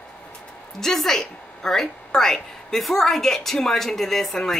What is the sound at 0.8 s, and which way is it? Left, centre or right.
A woman's voice, centre.